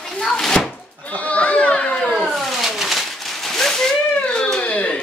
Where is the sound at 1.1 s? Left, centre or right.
Left.